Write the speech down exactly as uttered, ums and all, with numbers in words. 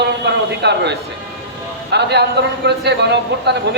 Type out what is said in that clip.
করার অধিকার রয়েছে। তারা যে আন্দোলন করেছে, গণ অভ্যুত্থানে ভূমিকা।